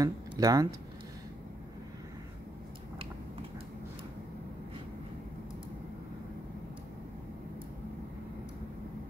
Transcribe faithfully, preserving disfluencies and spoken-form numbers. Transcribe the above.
Land.